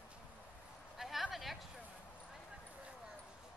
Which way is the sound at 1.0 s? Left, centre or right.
Centre.